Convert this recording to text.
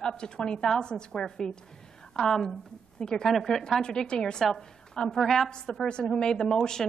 Up to 20,000 square feet. I think you're kind of contradicting yourself. Perhaps the person who made the motion